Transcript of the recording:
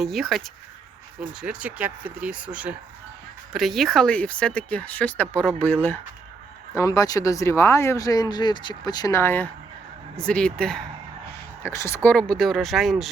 Їхати. Інжирчик як підріс уже. Приїхали і все-таки щось там поробили. Вон, бачу, дозріває вже інжирчик, починає зріти. Так що скоро буде урожай інжиру.